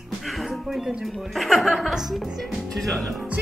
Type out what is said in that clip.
무슨 포인트인지 모르겠어. 치즈? 치즈 아니야?